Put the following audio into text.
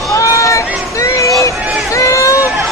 4, 3, 2.